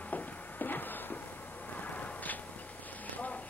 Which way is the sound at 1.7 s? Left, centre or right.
Left.